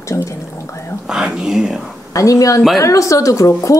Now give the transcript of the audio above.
걱정이 되는 건가요? 아니에요. 아니면 딸로서도 그렇고.